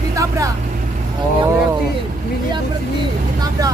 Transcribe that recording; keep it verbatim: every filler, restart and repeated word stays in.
Ditabrak. Oh. Dia berhenti, ditabrak.